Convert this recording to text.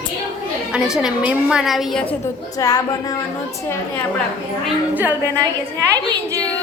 અને છે ને મહેમાન આવી ગયા છે તો ચા બનાવવાનો છે અને આપણા પ્રિંજલ બેન આવી ગયા છે. હાય પ્રિંજુ.